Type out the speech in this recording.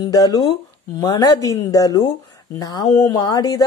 ಮನದಿಂದಲೂ ನಾವು ಮಾಡಿದ.